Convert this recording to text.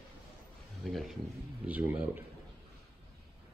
I think I can zoom out.